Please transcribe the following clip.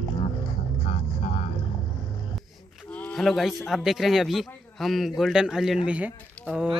Hello guys, आप देख रहे हैं अभी हम गोल्डन आइलैंड में हैं और।